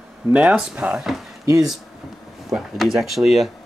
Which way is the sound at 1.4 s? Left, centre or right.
Right.